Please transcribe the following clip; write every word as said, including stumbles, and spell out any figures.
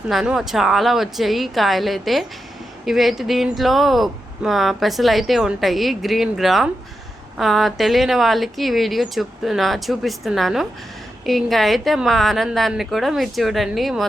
చాలా వచ్చాయి కాయలైతే. ఇవైతే దీంట్లో పెసలు అయితే ఉంటాయి, గ్రీన్ గ్రామ్. తెలియని వాళ్ళకి ఈ వీడియో చూపుతున్నా చూపిస్తున్నాను. ఇంకా అయితే మా ఆనందాన్ని కూడా మీరు చూడండి.